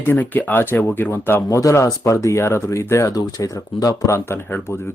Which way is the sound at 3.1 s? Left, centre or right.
Left.